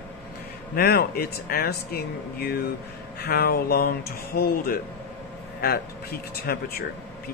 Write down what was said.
Now it's asking you how long to hold it at peak temperature.